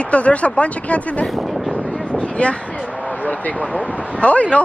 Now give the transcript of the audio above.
There's a bunch of cats in there. Yeah. You want to take one home? Oh, no.